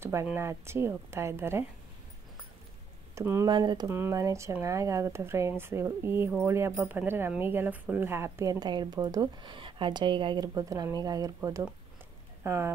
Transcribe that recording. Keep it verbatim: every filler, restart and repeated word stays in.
ಬಣ್ಣ ಹಚ್ಚಿ ಹೋಗ್ತಾ ಇದ್ದಾರೆ. ತುಂಬ ಅಂದರೆ ತುಂಬಾ ಚೆನ್ನಾಗಿ ಆಗುತ್ತೆ ಫ್ರೆಂಡ್ಸ್. ಈ ಹೋಳಿ ಹಬ್ಬ ಬಂದರೆ ನಮಗೆಲ್ಲ ಫುಲ್ ಹ್ಯಾಪಿ ಅಂತ ಹೇಳ್ಬೋದು. ಅಜಯ್ಗಾಗಿರ್ಬೋದು, ನಮಗಾಗಿರ್ಬೋದು.